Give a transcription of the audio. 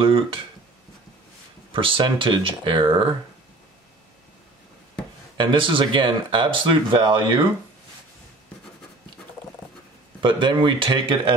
Percentage error. And this is again absolute value, but then we take it